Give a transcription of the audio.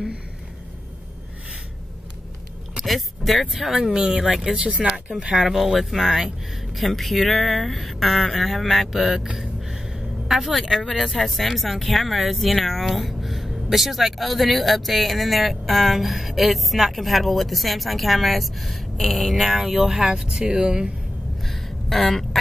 They're telling me like it's just not compatible with my computer, and I have a MacBook. I feel like everybody else has Samsung cameras, you know. But she was like, oh, the new update, and then it's not compatible with the Samsung cameras, and now you'll have to, I